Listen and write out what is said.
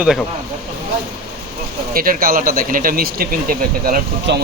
দেখাবো। এটার কালারটা দেখেন, এটা মিষ্টি পিঙ্ক টাইপের একটা কালার, খুব চমৎকার।